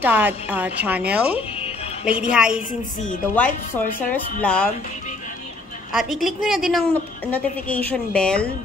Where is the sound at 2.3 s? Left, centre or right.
Centre.